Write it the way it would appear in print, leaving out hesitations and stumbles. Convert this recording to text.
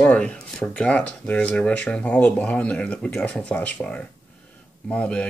Sorry, forgot there is a Reshiram Holo behind there that we got from Flashfire. My bad,